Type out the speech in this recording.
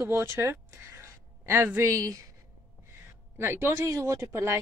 The water every, like, don't change the water, but